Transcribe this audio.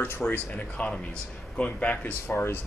Territories and economies, going back as far as